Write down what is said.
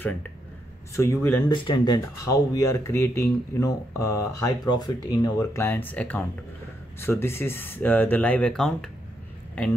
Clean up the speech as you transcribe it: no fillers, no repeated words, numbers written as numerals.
So you will understand that how we are creating, high profit in our client's account. So this is the live account, and